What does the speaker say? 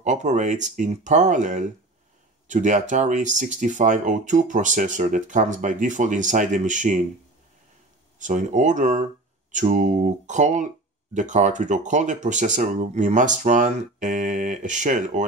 Operates in parallel to the Atari 6502 processor that comes by default inside the machine. So in order to call the cartridge or call the processor, we must run a shell or